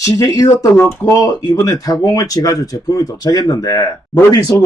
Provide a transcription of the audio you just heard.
이것도 그렇고 이번에 타공을 치가지고 제품이 도착했는데 머릿속.